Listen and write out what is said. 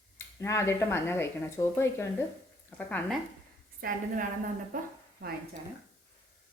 ഞാൻ ആദ്യമായിട്ട് മഞ്ഞ കഴിക്കണം, ചുവപ്പ് കഴിക്കുന്നുണ്ട്. അപ്പോൾ കണ്ണെ സ്റ്റാൻഡിൽ നിന്ന് വേണമെന്ന് പറഞ്ഞപ്പോൾ വാങ്ങിച്ചാണ്.